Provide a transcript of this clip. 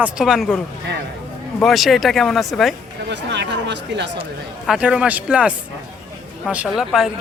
স্বাস্থ্যবান গরু। হ্যাঁ ভাই। বয়সে এটা কেমন আছে ভাই? এটা বয়স 18 মাস প্লাস হবে ভাই। 18 মাস প্লাস। মাশাআল্লাহ, পায়ের।